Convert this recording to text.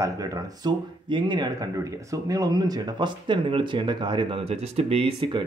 കാൽക്കുലേറ്ററാണ്. So എങ്ങനെയാണ് കണ്ടുപിടിക്കുക? So നിങ്ങളൊന്നും ചെയ്യേണ്ട, ഫസ്റ്റ് തന്നെ നിങ്ങൾ ചെയ്യേണ്ട കാര്യം എന്താണെന്ന് വെച്ചാൽ ജസ്റ്റ് ബേസിക് ആയിട്ട്.